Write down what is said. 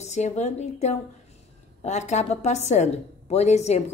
Observando, então, acaba passando. Por exemplo,